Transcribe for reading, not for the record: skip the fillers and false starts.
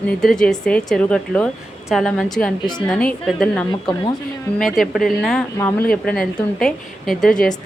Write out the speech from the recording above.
నిద్ర చేస్తే చెరువుగట్టులో చాలా మంచిగా అనిపిస్తుందని పెద్దల నమ్మకము. మేమైతే ఎప్పుడు వెళ్ళినా మామూలుగా ఎప్పుడైనా వెళ్తుంటే నిద్ర చేస్తాం.